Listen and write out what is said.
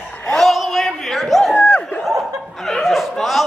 All the way up here. And I just follow.